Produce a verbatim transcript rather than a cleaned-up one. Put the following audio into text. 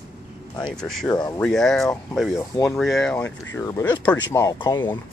I ain't for sure. A real, maybe a one real, I ain't for sure. But it's a pretty small coin.